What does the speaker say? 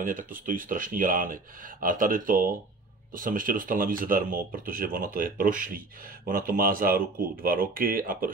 Tak to stojí strašný rány. A tady to jsem ještě dostal navíc zadarmo, protože ona to je prošlý. Ona to má záruku 2 roky a